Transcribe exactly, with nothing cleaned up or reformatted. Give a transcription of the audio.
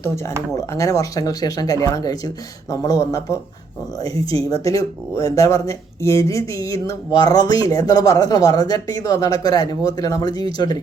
ജാനുമോള്. അങ്ങനെ വർഷങ്ങൾക്ക് ശേഷം കല്യാണം കഴിച്ച് നമ്മൾ വന്നപ്പോൾ ജീവിതത്തിൽ എന്താ പറഞ്ഞ എരിതീന്ന് വറതിയിൽ എന്താണ് പറയുന്നത്, വറചട്ടിന്ന് വന്ന കണക്കൊരു അനുഭവത്തിലാണ് നമ്മൾ ജീവിച്ചുകൊണ്ടിരിക്കുന്നത്.